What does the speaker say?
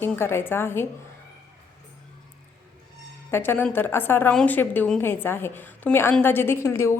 करायचा आहे. त्याच्यानंतर असा राऊंड शेप देऊन घ्यायचा आहे. तुम्ही अंदाजे देखील देऊ.